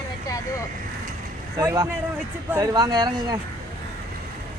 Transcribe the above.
சரி வா, சரி வாங்க, இறங்குங்க.